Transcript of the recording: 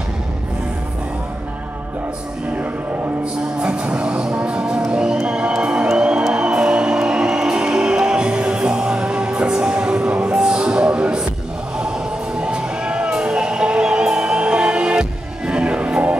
Wir wollen, dass ihr uns vertraut. Wir wollen, dass ihr uns alles glaubt. Wir wollen.